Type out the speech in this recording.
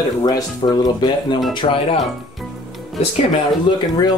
Let it rest for a little bit and then we'll try it out. This came out looking real